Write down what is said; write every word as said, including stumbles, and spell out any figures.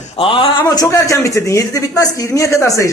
Aa, ama çok erken bitirdin. yedide bitmez ki, yirmiye kadar sayacağım.